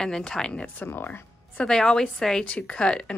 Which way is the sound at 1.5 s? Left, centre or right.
Centre.